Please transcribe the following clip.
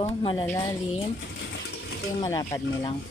Malalalim. Ito yung malapad nilang.